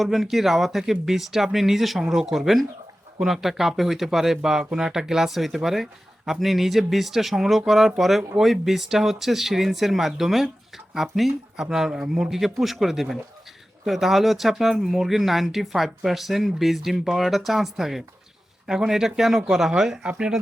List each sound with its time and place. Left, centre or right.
0.0 s speech: centre